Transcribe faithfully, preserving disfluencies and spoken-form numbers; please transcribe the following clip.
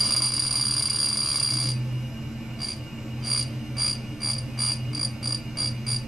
(no speech)